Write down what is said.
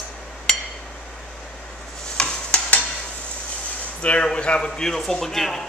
There we have a beautiful beginning.